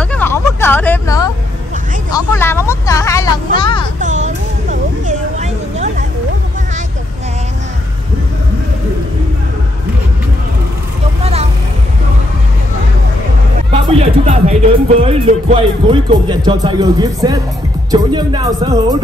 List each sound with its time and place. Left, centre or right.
0.0 s a sound: centre
4.0 s music: right
13.7 s music: centre
17.9 s speech: centre